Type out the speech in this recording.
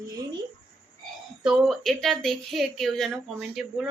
নিয়েই নিই। তো এটা দেখে কেউ যেন কমেন্টে বলো।